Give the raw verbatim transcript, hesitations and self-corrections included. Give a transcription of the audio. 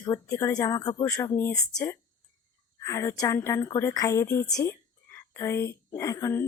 ভর্তি করে জামা কাপড় সব নিয়ে এসছে। আর ও চান টান করে খাইয়ে দিয়েছি। তো এই এখন।